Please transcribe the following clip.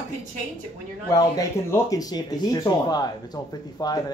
You can change it when you're not there. Well, they can look and see if the It's heat's on. 55. It's on 55 and.